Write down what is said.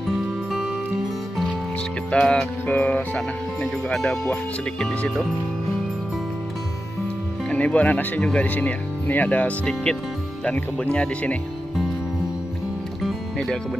Terus kita ke sana. Ini juga ada buah sedikit di situ. Ini buah nanasnya juga di sini ya. Ini ada sedikit dan kebunnya di sini. Ini dia kebun.